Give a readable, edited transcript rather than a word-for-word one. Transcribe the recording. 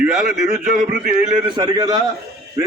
ఈవేళ నిరుద్యోగ భృతి వేయలేదు సరిగదా.